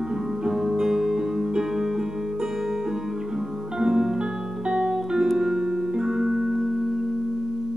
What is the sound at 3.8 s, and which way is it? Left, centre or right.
Music, centre.